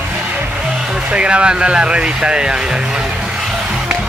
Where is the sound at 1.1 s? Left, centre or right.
Centre.